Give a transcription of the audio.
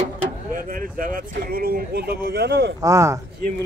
Bularda заводской ruli o'ng qo'lda bo'lganu. Ha. Keyin.